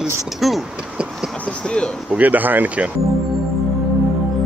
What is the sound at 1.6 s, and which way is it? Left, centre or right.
Speech, centre.